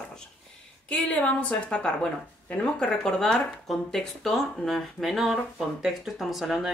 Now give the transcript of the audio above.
¿Qué le vamos a destacar? Bueno, tenemos que recordar contexto, no es menor, contexto, estamos hablando de